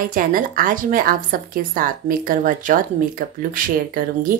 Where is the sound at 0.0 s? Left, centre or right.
Right.